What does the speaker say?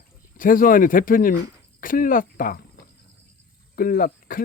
죄송하네, 대표님 큰일 났다. 큰일.